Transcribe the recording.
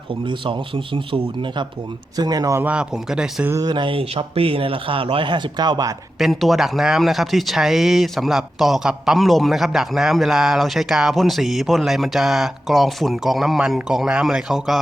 ผมหรือ 2000 นะครับผมซึ่งแน่นอนว่าผมก็ได้ซื้อใน Shopee ในราคา 159 บาท เป็นตัวดักน้ำนะครับที่ใช้สำหรับต่อกับปั๊มลมนะครับ ดักน้ำเวลาเราใช้กาวพ่นสีพ่นอะไรมันจะกรองฝุ่นกรองน้ำมันกรองน้ำอะไรเขาก็